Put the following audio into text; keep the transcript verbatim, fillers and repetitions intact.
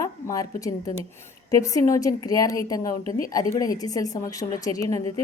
మార్పు చెందుతుంది. పెప్సినోజెన్ క్రియారహితంగా ఉంటుంది. అది కూడా హెచ్సిఎల్ సమక్షంలో చర్య నొందితే.